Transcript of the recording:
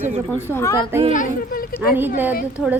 पण सोंग करता येत नाही. आणि इथलं थोडं.